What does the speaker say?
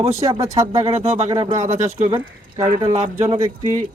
অবশ্যই আপনার ছাদ বাগানে অথবা বাগানে আপনার আদা চাষ করবেন, কারণ এটা লাভজনক একটি।